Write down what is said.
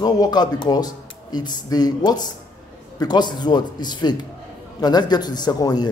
Not work out because it's the what? Because it's what? It's fake. Now let's get to the second one here.